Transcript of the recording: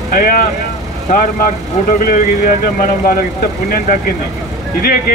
అయ్యా సార్ మాకు ఫోటోలు ఇది అంటే మనం వాళ్ళకి ఇస్తే పుణ్యం దక్కింది. ఇదే.